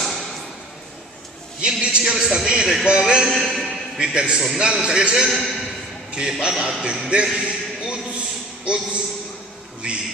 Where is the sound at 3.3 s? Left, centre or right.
Centre.